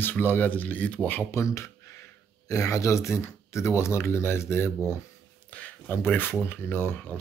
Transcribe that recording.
This vlog, that is it what happened. Yeah, I just think today was not really nice day, but I'm grateful, you know. I'm